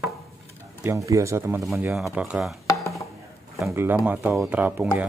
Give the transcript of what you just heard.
yang biasa teman-teman ya, apakah tenggelam atau terapung ya.